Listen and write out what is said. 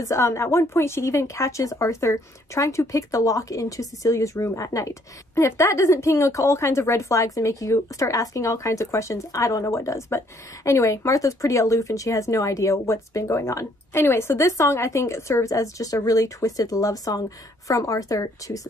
At one point, she even catches Arthur trying to pick the lock into Cecilia's room at night. And if that doesn't ping all kinds of red flags and make you start asking all kinds of questions, I don't know what does. But anyway, Martha's pretty aloof and she has no idea what's been going on. Anyway, so this song, I think, serves as just a really twisted love song from Arthur to Cecilia.